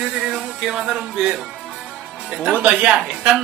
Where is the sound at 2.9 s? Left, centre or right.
Centre.